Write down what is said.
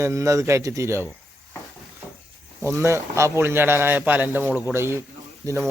എന്നത് കയറ്റി തീരാവോ? ഒന്ന് ആ പൊളിഞ്ഞാടാനായ പലന്റെ മുകളിൽ കൂടെ ഈ ഇതിന്റെ.